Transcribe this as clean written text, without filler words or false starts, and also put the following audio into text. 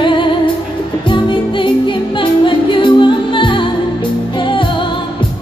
Got me thinking back when you were mine. Oh.